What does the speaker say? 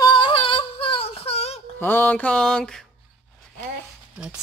Honk, honk. Let's